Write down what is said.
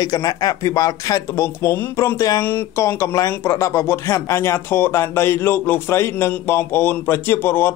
គណៈអភិបាលខេត្តត្បូងឃ្មុំ ព្រមទាំងកងកម្លាំងប្រដាប់អាវុធហត្ថ អាជ្ញាធរដែនដី លោកលោកស្រី និងបងប្អូនប្រជាពលរដ្ឋ។